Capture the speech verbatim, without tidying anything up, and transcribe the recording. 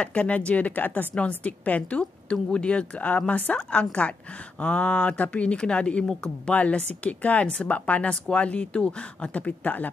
Kan aja dekat atas non-stick pan tu, tunggu dia uh, masak, angkat. Ah, tapi ini kena ada ilmu kebal lah sikit kan, sebab panas kuali tu. Ah, tapi taklah.